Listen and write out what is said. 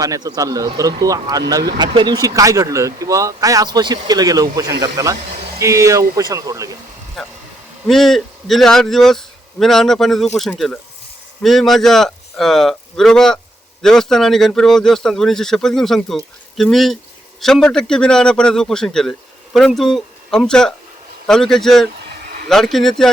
पाण्याचं चाललं, परंतु आठव्या दिवशी काय घडलं किंवा काय आश्वासित केलं गेलं उपोषणकर्त्याला की उपोषण सोडलं गेलं? मी गेले 8 दिवस विना अन्न पाण्याचं उपोषण केलं. मी माझ्या बिरोबा देवस्थान आणि गणपतीबाबा देवस्थान दोन्हीची शपथ घेऊन सांगतो की मी 100% बिना अन्नपाण्याचं उपोषण केले, परंतु आमच्या तालुक्याचे लाडके नेते.